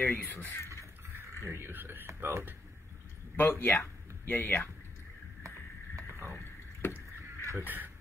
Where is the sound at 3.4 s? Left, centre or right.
Left.